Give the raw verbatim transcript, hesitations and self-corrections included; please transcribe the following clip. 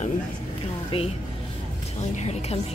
Um, I'll be telling her to come